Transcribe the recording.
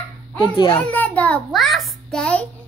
Good deal. And then the last day.